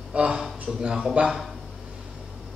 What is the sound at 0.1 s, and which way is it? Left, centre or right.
Speech, right.